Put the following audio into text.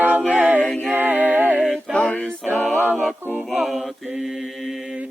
Калині та й стала кувати.